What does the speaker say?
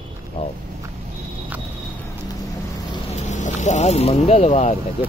आओ। अच्छा, आज मंगलवार है, जो।